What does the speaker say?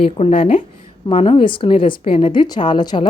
లేకుండానే మనం వేసుకునే రెసిపీ అనేది చాలా చాలా.